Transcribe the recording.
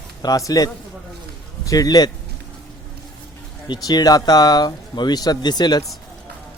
त्रासलेत, चिडलेत. ही चीड आता भविष्यात दिसेलच.